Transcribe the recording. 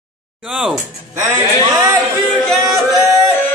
Go. Thank you, Kathy!